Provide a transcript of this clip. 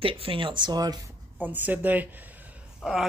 That thing outside on Saturday.